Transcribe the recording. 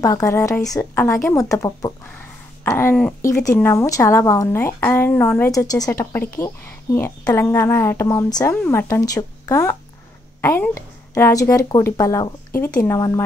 Bagara rice, అలాగే ముద్దపప్పు and ఇవి తిన్నాము, చాలా బాగున్నాయి. And non veg వచ్చేసేటప్పటికి తెలంగాణ ఏట మాంసం, మటన్ చుక్క అండ్ రాజుగారి కోడి పలావ్ ఇవి తిన్నాం అన్నమాట.